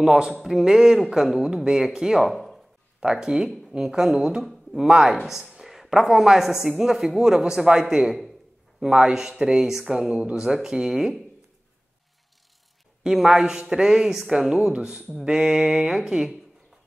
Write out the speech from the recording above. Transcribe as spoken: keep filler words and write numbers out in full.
O nosso primeiro canudo, bem aqui, ó, tá aqui, um canudo, mais. Para formar essa segunda figura, você vai ter mais três canudos aqui e mais três canudos bem aqui.